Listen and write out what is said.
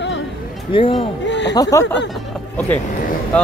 Yeah. Okay.